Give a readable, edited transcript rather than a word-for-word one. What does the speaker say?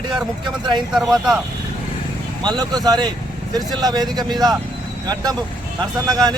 గారు ముఖ్యమంత్రి అయిన తర్వాత మళ్ళొక్కసారి సిరిసిల్ల వేదిక మీద గడ్డం నరసన్న కానీ.